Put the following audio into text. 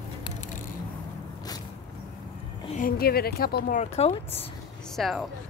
And give it a couple more coats. So.